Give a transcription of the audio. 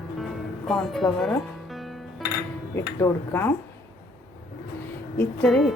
Cornflour ഇട്ട് കൊടുക്കാം. ഇത്തിരി.